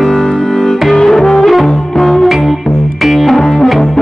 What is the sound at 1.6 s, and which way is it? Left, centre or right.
Music, centre.